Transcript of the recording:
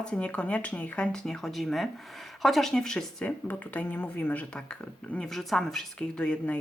Niekoniecznie i chętnie chodzimy, chociaż nie wszyscy, bo tutaj nie mówimy, że tak, nie wrzucamy wszystkich do jednej.